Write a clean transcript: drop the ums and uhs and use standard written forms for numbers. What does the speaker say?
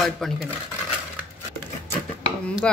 Avoid பண்ணிக்கணும். ரொம்ப.